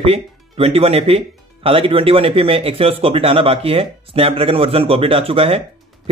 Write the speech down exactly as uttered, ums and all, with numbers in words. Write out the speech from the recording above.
F E, twenty one F E, हालांकि twenty one F E में Exynos को update आना बाकी है, स्नैपड्रैगन वर्जन को अपडेट आ चुका है।